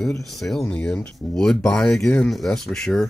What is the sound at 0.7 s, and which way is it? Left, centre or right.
Speech, centre.